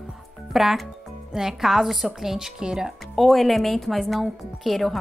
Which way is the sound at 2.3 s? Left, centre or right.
Centre.